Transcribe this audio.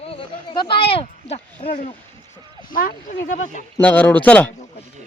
गप्प आहे, जा, रडू नको. तुम्ही गप्प बसा. नका रडू, चला.